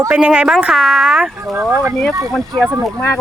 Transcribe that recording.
เป็นยังไงบ้างคะ โอ้วันนี้ปลูกมันเกียวสนุกมาก